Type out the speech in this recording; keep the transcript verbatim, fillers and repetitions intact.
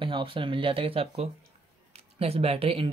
यहाँ ऑप्शन मिल जाता है गाइस आपको। Guys battery.